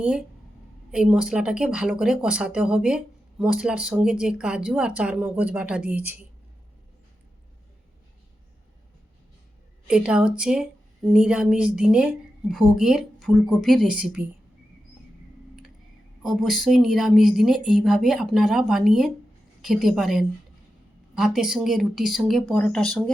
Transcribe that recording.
এই মশলাটাকে ভালো করে কষাতে হবে। মশলার সঙ্গে যে কাজু আর চার মগজ বাটা দিয়েছি। এটা হচ্ছে নিরামিষ দিনে ভোগের ফুলকপির রেসিপি। অবশ্যই নিরামিষ দিনে এইভাবে আপনারা বানিয়ে খেতে পারেন, ভাতের সঙ্গে, রুটির সঙ্গে, পরোটার সঙ্গে।